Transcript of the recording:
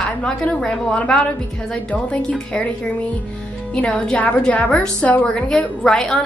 I'm not gonna ramble on about it because I don't think you care to hear me, you know, jabber jabber. So we're gonna get right on